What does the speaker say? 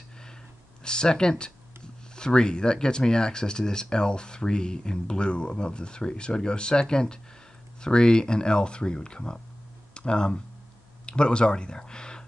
Second, 3. That gets me access to this L3 in blue above the 3. So I'd go second, 3, and L3 would come up. But it was already there.